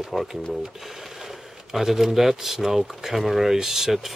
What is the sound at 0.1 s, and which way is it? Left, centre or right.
Speech, centre.